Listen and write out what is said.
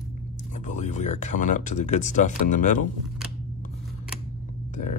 I believe we are coming up to the good stuff in the middle. There.